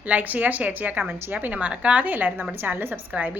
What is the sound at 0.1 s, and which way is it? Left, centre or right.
A woman's voice, right.